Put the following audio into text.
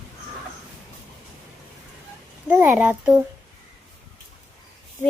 ഇത് വരാത്തു.